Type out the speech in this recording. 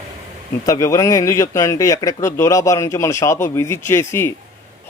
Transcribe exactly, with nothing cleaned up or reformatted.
ఇంత వివరంగా ఎందుకు చెప్తున్నానంటే, ఎక్కడెక్కడో దూరాభారం నుంచి మన షాపు విజిట్ చేసి.